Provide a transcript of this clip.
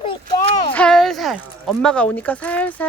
살살. 엄마가 오니까 살살.